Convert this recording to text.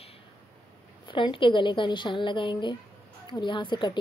Front के गले का निशान लगाएंगे और यहाँ से कटिंग।